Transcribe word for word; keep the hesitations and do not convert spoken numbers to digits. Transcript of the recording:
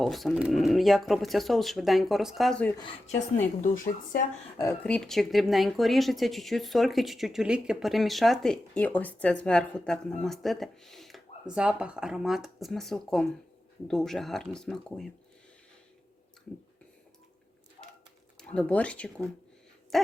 Соусом. Як робиться соус, швиденько розказую. Часник душиться, кріпчик дрібненько ріжеться, чуть-чуть сольки, чуть-чуть олійки перемішати і ось це зверху так намастити. Запах, аромат з маселком. Дуже гарно смакує. До борщику.